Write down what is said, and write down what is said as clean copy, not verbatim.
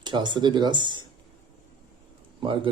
Kasede biraz margarin.